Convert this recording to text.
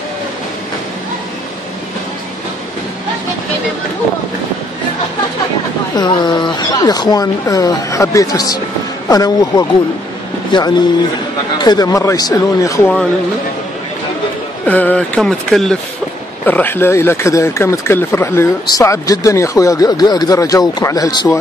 يا اخوان، حبيت أنوه وأقول يعني كذا مرة يسألون يا اخوان كم تكلف الرحلة إلى كذا، كم تكلف الرحلة. صعب جدا يا أخوي أقدر اجاوبكم على هالسؤال.